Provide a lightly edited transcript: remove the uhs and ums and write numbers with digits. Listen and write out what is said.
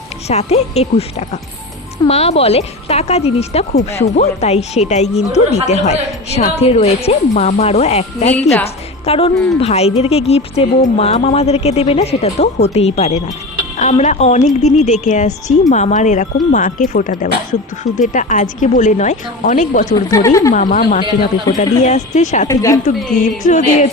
সাথে 21 টাকা। মা বলে টাকা জিনিসটা খুব শুভ, তাই সেটাই কিন্তু দিতে হয়। সাথে রয়েছে মামারও একটা গিফট, কারণ ভাইদেরকে গিফট দেবো, মা মামাদেরকে দেবে না, সেটা তো হতেই পারে না। আমরা অনেক দিনই দেখে আসছি মামার এরকম মাকে ফোঁটা দেওয়া। শুধু শুধু এটা আজকে বলে নয়, অনেক বছর ধরেই মামা মাকে ভাবে ফোঁটা দিয়ে আসছে, সাথে কিন্তু গিফটও দিয়ে।